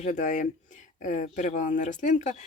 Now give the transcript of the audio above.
Виглядає перевалена рослинка.